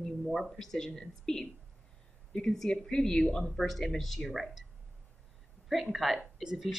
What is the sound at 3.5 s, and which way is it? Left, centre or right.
Speech, centre.